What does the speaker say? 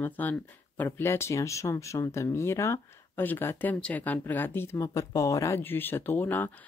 Domethënë, për pleq janë shumë shumë të mira, është gatim që e kanë përgatit më përpara gjyshet tona.